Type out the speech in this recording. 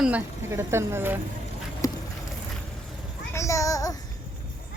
तन्मय इकडे, तन्मय बघा. हॅलो.